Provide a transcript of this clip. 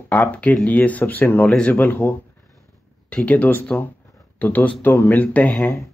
आपके लिए सबसे नॉलेजेबल हो। ठीक है दोस्तों, तो दोस्तों मिलते हैं।